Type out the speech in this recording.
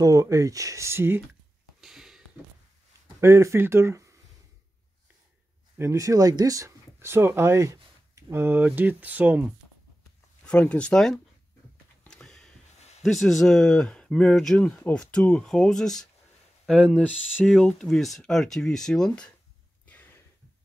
OHC air filter, and you see like this. So I did some Frankenstein. This is a merging of two hoses and sealed with RTV sealant.